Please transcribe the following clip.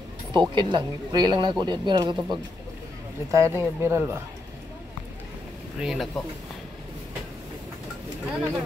Token lang, pray lang nako ni Admiral katong pag retire ni Admiral ba. Pray nako.